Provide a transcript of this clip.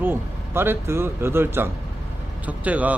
팔레트 8장 적재가